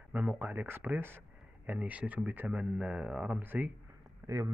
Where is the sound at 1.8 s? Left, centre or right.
Right.